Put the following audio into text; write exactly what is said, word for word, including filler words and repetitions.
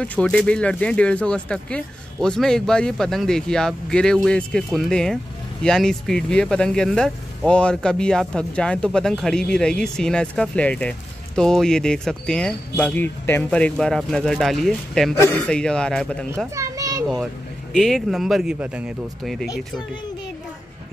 छोटे बेल लड़ते हैं डेढ़ सौ गज तक के, उसमें एक बार ये पतंग देखिए आप, गिरे हुए इसके कुंदे हैं, यानी स्पीड भी है पतंग के अंदर, और कभी आप थक जाएं तो पतंग खड़ी भी रहेगी, सीना इसका फ्लैट है। तो ये देख सकते हैं। बाकी टेम्पर एक बार आप नज़र डालिए, टेम्पर भी सही जगह आ रहा है पतंग का, और एक नंबर की पतंग है दोस्तों। ये देखिए छोटी।